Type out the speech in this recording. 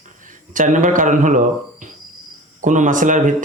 4 নম্বর কারণ হলো কোনো মাসালার ভিত্তি।